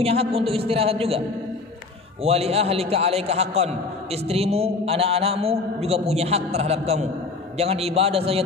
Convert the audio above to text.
Punya hak untuk istirahat juga. Wali ahlika alaika haqqan. Istrimu, anak-anakmu juga punya hak terhadap kamu. Jangan ibadah saja.